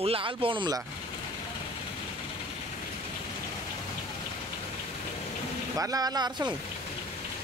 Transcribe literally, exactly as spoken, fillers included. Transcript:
உள்ள ஆள் போகணும்ல. வரல வரல வர சொல்லுங்க.